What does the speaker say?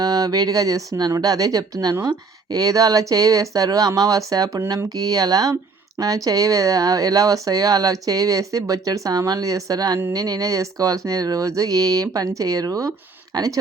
వేడిగా చేస్తున్నాను అనమాట. అదే చెప్తున్నాను. ఏదో అలా చేయి వేస్తారు అమావాస్య పున్నంకి అలా చేయి ఎలా వస్తాయో అలా చేయి వేసి బొచ్చెడు సామాన్లు చేస్తారు. అన్నీ నేనే చేసుకోవాల్సిన రోజు ఏం పని చేయరు అని.